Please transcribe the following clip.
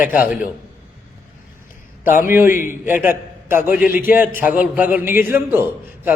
দেখা হইলো। তা আমি ওই একটা কাগজে লিখে ছাগল ফাগল নিয়ে গেছিলাম তো।